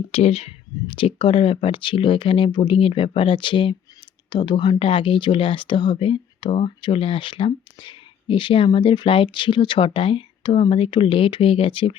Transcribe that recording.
Check করার ব্যাপার ছিল, এখানে বোর্ডিংয়ের ব্যাপার আছে, তো 2 ঘন্টা আগেই চলে আসতে হবে। তো চলে আসলাম। এসে আমাদের ফ্লাইট ছিল 6টায়, তো আমাদের একটু লেট হয়ে গেছে।